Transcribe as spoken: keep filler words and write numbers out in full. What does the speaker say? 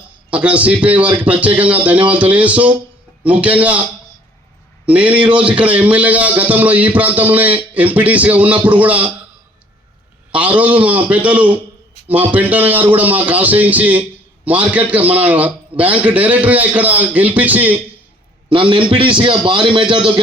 అక్కడ సిపిఐ వారికి ప్రత్యేకంగా ధన్యవాదాలు తెలియజేస్తూ, ముఖ్యంగా నేను ఈరోజు ఇక్కడ ఎమ్మెల్యేగా, గతంలో ఈ ప్రాంతంలోనే ఎంపీటీసీగా ఉన్నప్పుడు కూడా ఆ రోజు మా పెద్దలు, మా పెంటన్న గారు కూడా మాకు ఆశ్రయించి మార్కెట్ మన బ్యాంక్ డైరెక్టర్గా ఇక్కడ గెలిపించి నన్ను ఎంపీటీసీగా భారీ మెజార్టీతో.